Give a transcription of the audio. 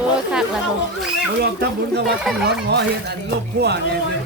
อ้ คักแล้ว มาร่วมทำบุญกับวัดหลวงหมอเฮ็ดอันโรงครัวเนี่ย